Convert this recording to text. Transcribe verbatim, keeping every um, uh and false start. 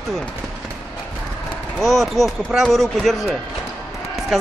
Вот, Вовка, правую руку держи.